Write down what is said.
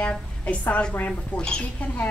a sonogram before she can have.